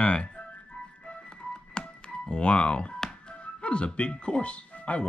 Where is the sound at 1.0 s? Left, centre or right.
Left.